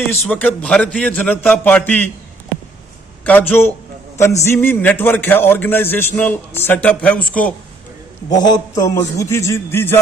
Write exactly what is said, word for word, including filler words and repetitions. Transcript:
इस वक्त भारतीय जनता पार्टी का जो तंजीमी नेटवर्क है, ऑर्गेनाइजेशनल सेटअप है, उसको बहुत मजबूती दी जा।